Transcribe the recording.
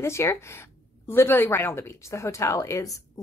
This year, literally right on the beach. The hotel is